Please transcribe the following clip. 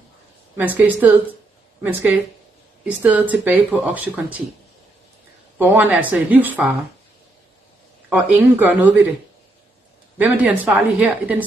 Man skal i stedet tilbage på OxyContin. Borgeren er altså i livsfare, og ingen gør noget ved det. Hvem er de ansvarlige her i den?